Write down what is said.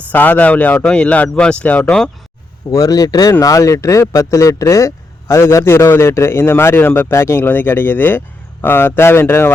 சாதாவிலே ஆகட்டும் இல்லை அட்வான்ஸ்லேயே ஆகட்டும் 1 litre, 4 litre, 10 litre, அதுக்கடுத்து 20 லிட்ரு இந்த மாதிரி நம்ம பேக்கிங்கில் வந்து கிடைக்கிது. தேவைன்றவங்க.